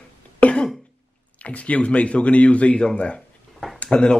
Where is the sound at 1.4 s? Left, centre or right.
Left.